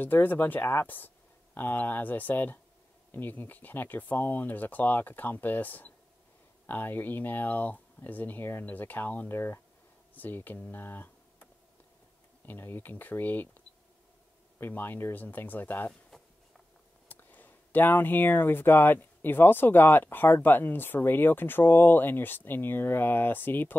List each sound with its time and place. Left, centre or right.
0.0 s speech: left
12.4 s speech: left
14.6 s speech: left
15.9 s a sound: centre
17.1 s speech: left